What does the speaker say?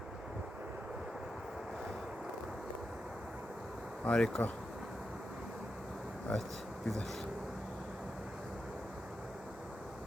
Harika. Evet, güzel.